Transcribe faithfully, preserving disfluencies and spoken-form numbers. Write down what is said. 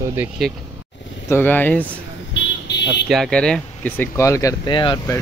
तो देखिए तो गाइस अब क्या करें, किसी कॉल करते हैं और।